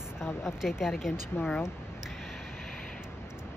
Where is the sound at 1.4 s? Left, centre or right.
Left.